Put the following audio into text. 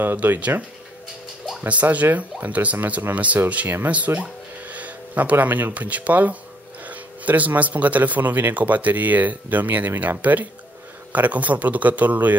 2G. Mesaje pentru SMS-uri, MMS-uri și IMS-uri. Înapoi la meniul principal. Trebuie să mai spun că telefonul vine cu o baterie de 1000 de mAh, care conform producătorului.